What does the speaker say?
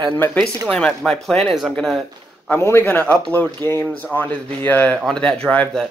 And basically, my plan is I'm only gonna upload games onto that drive that